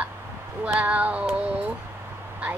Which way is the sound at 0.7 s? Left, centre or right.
Centre.